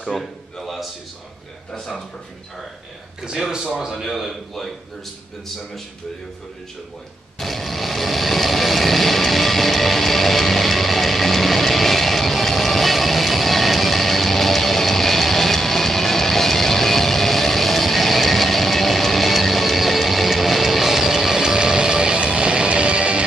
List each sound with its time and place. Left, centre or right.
0.1 s a man's voice: centre
3.3 s speech: centre
3.9 s a man's voice: centre
7.3 s vehicle: centre; by 23.2 s right